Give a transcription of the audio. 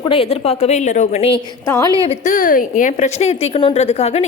கூட எதிர்பார்க்கவே இல்லை ரோகிணி. தாலியை விற்று என் பிரச்சனையை தீர்க்கணுன்றதுக்காக.